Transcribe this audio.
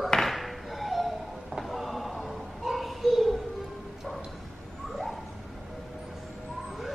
Excuse me.